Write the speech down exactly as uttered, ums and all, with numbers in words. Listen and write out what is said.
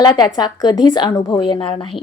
त्याचा कधीच अनुभव येणार नाही.